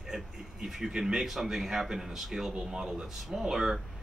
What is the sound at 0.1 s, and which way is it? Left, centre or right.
Speech, centre.